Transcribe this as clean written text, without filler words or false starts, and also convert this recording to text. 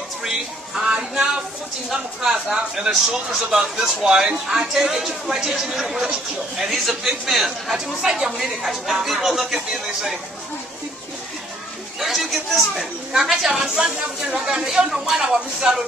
3, Alina futi nga 6. And his shoulders about this wide, Ate ekifuba kye kinene bwe kityo. And he's a big man. Kati musajja munene kati. And people look at me and they say, "Where'd you get this man?" Kakati abantu bantu nabujja ne bagamba, naye ono omwana wamuzaalo.